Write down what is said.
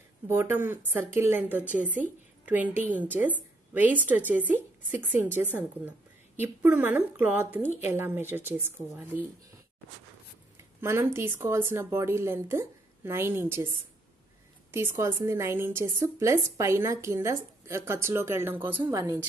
Bottom circle length వచ్చేసి 20 inches, waist వచ్చేసి 6 inches అనుకుందాం. ఇప్పుడు మనం క్లాత్ని ఎలా మెజర్ చేసుకోవాలి? మనం తీసుకోవాల్సిన body length 9 inches, తీసుకోవాల్సింది 9 ఇంచెస్ ప్లస్ పైన కింద ఖర్చులోకి వెళ్ళడం కోసం 1 ఇంచ్.